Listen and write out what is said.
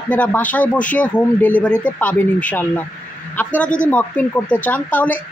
আপনারা বাসায় বসে হোম ডেলিভারিতে পাবেন ইনশাআল্লাহ। আপনারা যদি মগ প্রিন্ট করতে চান তাহলে